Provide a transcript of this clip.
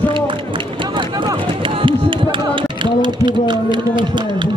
Touché par la ballon pour le numéro 16.